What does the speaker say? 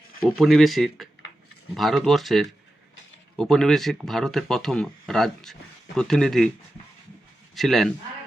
ঔপনিবেশিক ভারতের প্রথম রাজপ্রতিনিধি ছিলেন।